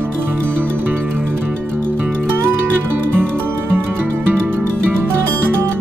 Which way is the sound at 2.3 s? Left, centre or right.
Right.